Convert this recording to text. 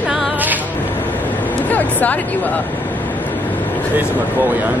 Look how excited you are. These are my Corleone.